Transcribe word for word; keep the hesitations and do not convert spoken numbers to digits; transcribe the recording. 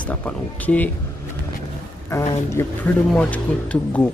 Tap on OK, and you're pretty much good to go.